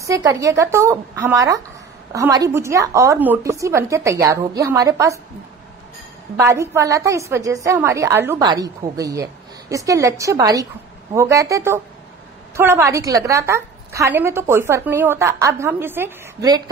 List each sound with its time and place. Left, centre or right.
0.0 s a woman's voice: centre
6.3 s a woman's voice: centre